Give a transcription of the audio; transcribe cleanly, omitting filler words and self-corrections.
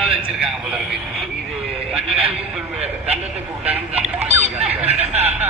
வச்சிருக்காங்க போல இருக்கு. இது யூஸ் பண்ண முடியாது. தண்டத்தை கூப்பிட்டாங்கன்னு தண்டமா வச்சிருக்காங்க.